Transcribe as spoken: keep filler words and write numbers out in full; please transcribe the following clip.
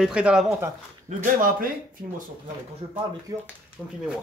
Elle est prête à la vente, hein. Le gars il m'a appelé, filme-moi ça. Non mais quand je parle, mes cœurs, faut me filmer moi.